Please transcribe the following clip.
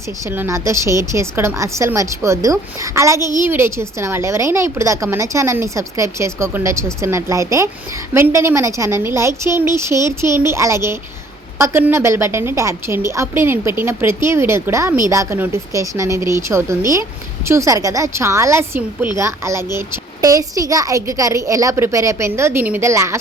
సెక్షన్లో నాతో షేర్ చేసుకోవడం అస్సలు మర్చిపోవద్దు. అలాగే ఈ వీడియో చూస్తున్న వాళ్ళు ఎవరైనా ఇప్పుడు దాకా మన ఛానల్ని సబ్స్క్రైబ్ చేసుకోకుండా చూస్తున్నట్లయితే వెంటనే మన ఛానల్ని లైక్ చేయండి, షేర్ చేయండి, అలాగే పక్కనున్న బెల్ బటన్ని ట్యాప్ చేయండి. అప్పుడే నేను పెట్టిన ప్రతి వీడియో కూడా మీ దాకా నోటిఫికేషన్ అనేది రీచ్ అవుతుంది. చూసారు కదా, చాలా సింపుల్గా అలాగే టేస్టీగా ఎగ్ కర్రీ ఎలా ప్రిపేర్ అయిపోయిందో. దీని మీద లాస్ట్.